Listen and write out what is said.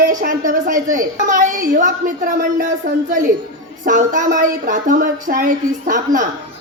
शांत बसायचंय. माळी युवक मित्र मंडळ संचलित सावतामाळी प्राथमिक शाळेची स्थापना.